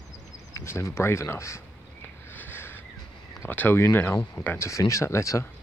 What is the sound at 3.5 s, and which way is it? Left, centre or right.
Speech, left.